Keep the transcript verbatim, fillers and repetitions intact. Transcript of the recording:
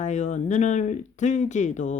눈을 들지도.